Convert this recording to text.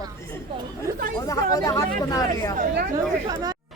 O da hakkını arıyor.